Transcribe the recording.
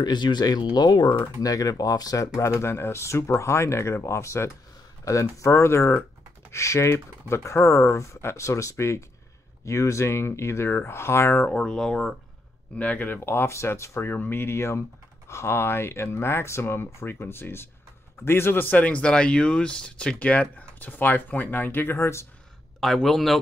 Is use a lower negative offset rather than a super high negative offset, and then further shape the curve, so to speak, using either higher or lower negative offsets for your medium, high, and maximum frequencies. These are the settings that I used to get to 5.9 gigahertz. I will note